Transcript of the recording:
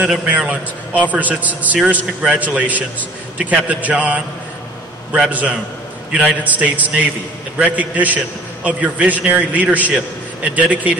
Of Maryland offers its sincerest congratulations to Captain John Brabazon, United States Navy, in recognition of your visionary leadership and dedicated